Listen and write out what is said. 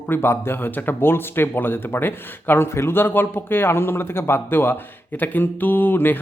বাদ দেওয়া হয়েছে। একটা বোল্ড স্টেপ বলা যেতে পারে, কারণ ফেলুদার গল্পকে আনন্দমেলা থেকে বাদ দেওয়া, এটা কিন্তু নেহা।